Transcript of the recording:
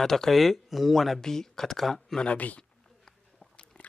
Atakaye muua nabii katika manabii.